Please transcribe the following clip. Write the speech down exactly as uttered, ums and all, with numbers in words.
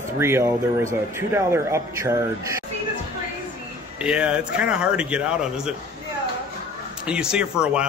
three oh, there was a two dollar upcharge. See, that's crazy. Yeah, it's kind of hard to get out of, is it? Yeah. And you see it for a while.